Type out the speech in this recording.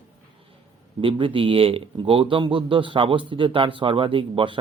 বিবৃতি এ, গৌতম বুদ্ধ শ্রাবস্তিতে তার সর্বাধিক বর্ষা।